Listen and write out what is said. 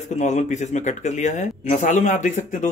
इसको normal pieces में cut कर लिया है। मसालों में आप देख सकते हैं।